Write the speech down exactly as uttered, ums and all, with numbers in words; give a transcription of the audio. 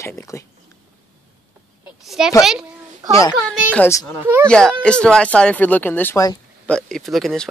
Technically. Stefan, car yeah, coming. Cause yeah, it's the right side if you're looking this way, but if you're looking this way.